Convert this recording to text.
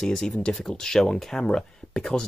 Is even difficult to show on camera because